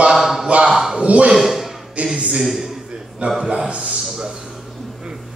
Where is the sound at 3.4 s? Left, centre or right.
Right.